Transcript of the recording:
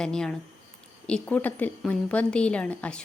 തന്നെയാണ്. ഇക്കൂട്ടത്തിൽ മുൻപന്തിയിലാണ് അശ്വതി.